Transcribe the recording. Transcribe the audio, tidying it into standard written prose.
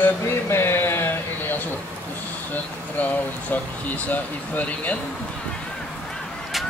Foreløpig med Elias Ottosen fra Ullensaker-Kisa i føringen.